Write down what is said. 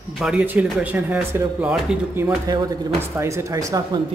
बड़ी अच्छी लोकेशन है। सिर्फ प्लाट की जो कीमत है वो तकरीबन 27 से 28 लाख बनती।